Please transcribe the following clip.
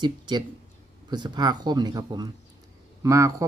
17 พฤษภาคมนี่ครับผม มาคม